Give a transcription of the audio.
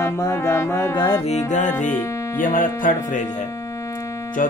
म ग म ग रे ग रे, ये हमारा थर्ड फ्रेज है।